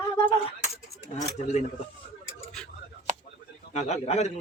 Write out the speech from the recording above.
జల్దీ.